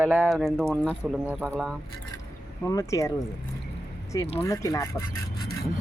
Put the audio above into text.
விலை ரெண்டும் ஒன்றா சொல்லுங்கள் பார்க்கலாம். 360, சரி, 340.